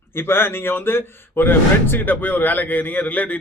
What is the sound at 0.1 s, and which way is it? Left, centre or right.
Speech, left.